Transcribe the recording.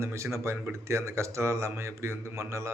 அந்த மிஷினை பயன்படுத்தி அந்த கஷ்டம்லாம் இல்லாமல் எப்படி வந்து மண்ணெல்லாம்.